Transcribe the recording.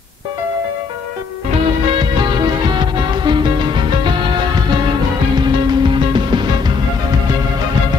(no speech)